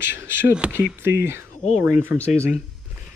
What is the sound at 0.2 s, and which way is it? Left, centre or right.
Speech, right.